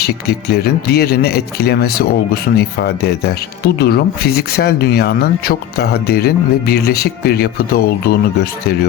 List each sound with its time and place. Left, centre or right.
0.0 s speech: left